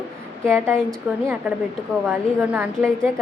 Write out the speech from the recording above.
కేటాయించుకొని అక్కడ పెట్టుకోవాలి. ఇగోండి అంట్లయితే.